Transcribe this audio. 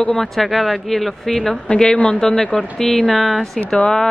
Poco machacada aquí en los filos. Aquí hay un montón de cortinas y toallas.